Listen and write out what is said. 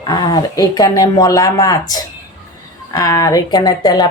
আর এখানে মলা মাছ, আর এখানে তেলা।